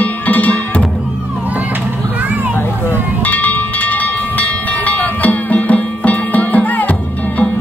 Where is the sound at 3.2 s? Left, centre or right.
Left.